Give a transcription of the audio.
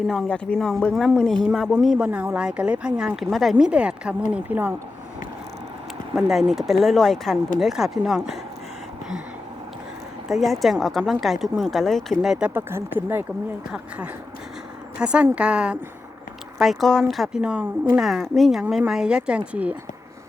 พี่น้องอยากให้พี่น้องเบิ่งนำมื้อนี้หิมะบ่มีบ่หนาวหลายก็เลยพายางขึ้นมาได้มีแดดค่ะมื้อนี้พี่น้อง บันไดนี่ก็เป็นร้อยๆขั้นพุ่นเด้อค่ะพี่น้อง แต่ยายแจงออกกำลังกายทุกมื้อก็เลยขึ้นได้แต่ประคันขึ้นได้ก็เมื่อยคักค่ะ ถ้าสั้นกา ไปก่อนค่ะพี่น้องมื้อหน้ามีหยังใหม่ๆยายแจงสิ